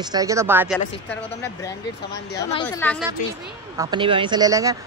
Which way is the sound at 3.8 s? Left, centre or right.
Centre.